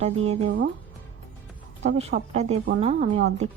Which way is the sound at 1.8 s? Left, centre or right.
Right.